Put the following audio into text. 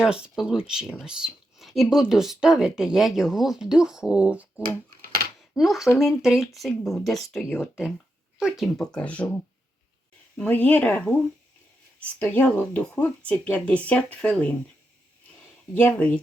Ось получилось. І буду ставити я його в духовку. Ну, хвилин 30 буде стояти. Потім покажу. Моє рагу стояло в духовці 50 хвилин. Я